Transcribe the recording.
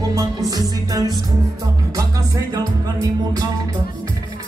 Kun susi täyskunta, lakase jalkani mun alta.